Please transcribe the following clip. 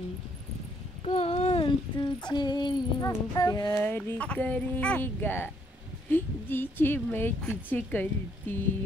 कौन तुझे यूं प्यार करेगा जिसे मैं तुझे करती।